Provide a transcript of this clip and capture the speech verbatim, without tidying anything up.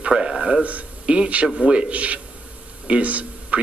Prayers, each of which is